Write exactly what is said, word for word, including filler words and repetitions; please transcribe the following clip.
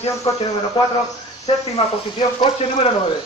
Coche número cuatro, séptima posición, coche número nueve.